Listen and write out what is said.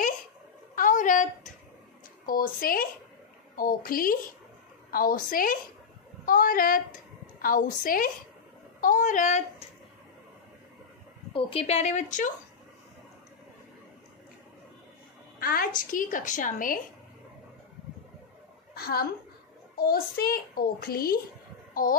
औरत, ओ से ओखली, औ से औरत, औ से औरत। ओके प्यारे बच्चों, आज की कक्षा में हम ओ से ओखली और।